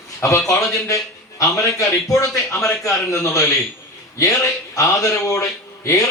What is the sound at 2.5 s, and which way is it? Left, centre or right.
Speech, centre.